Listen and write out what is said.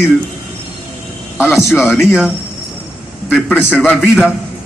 A la ciudadanía de preservar vida.